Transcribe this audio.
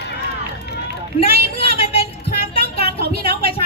ในเมื่อมันเป็นความต้องการของพี่น้องประชา